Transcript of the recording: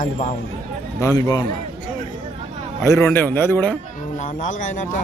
అది బాగుంది. దాని బాగుంది. అది రెండే ఉంది అది కూడా. నాలుగు అయినట్టు.